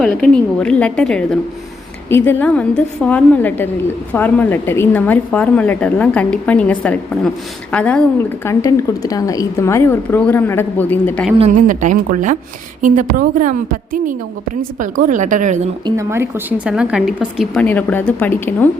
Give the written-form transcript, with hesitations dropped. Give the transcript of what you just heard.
பிரின்ஸிபலுக்கு நீங்கள் ஒரு லெட்டர் எழுதணும். இதெல்லாம் வந்து ஃபார்மல் லெட்டர். இந்த மாதிரி ஃபார்மல் லெட்டர்லாம் கண்டிப்பாக நீங்கள் செலக்ட் பண்ணணும். அதாவது உங்களுக்கு கண்டென்ட் கொடுத்துட்டாங்க, இது மாதிரி ஒரு ப்ரோக்ராம் நடக்க போகுது இந்த டைம்லேருந்து இந்த டைம்குள்ளே, இந்த ப்ரோக்ராம் பற்றி நீங்கள் உங்கள் பிரின்ஸிபலுக்கு ஒரு லெட்டர் எழுதணும். இந்த மாதிரி கொஷின்ஸ் எல்லாம் கண்டிப்பாக ஸ்கிப் பண்ணிடக்கூடாது, படிக்கணும்.